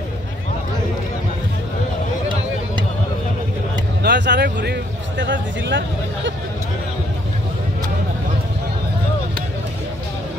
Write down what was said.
নহয়, ছাৰে ঘূৰি ষ্টেটাছ দিছিল না।